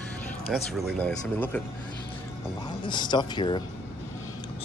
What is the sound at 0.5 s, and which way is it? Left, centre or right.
Speech, centre.